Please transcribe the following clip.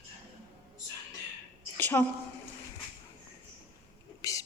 Çal.